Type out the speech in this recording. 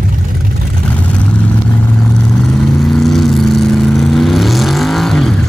(no speech)